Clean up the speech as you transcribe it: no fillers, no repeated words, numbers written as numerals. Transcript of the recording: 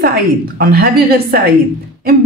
سعيد، unhappy غير سعيد.